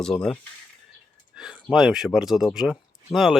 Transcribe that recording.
Mają się bardzo dobrze, no ale